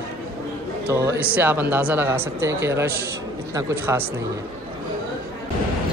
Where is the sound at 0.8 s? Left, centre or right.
Centre.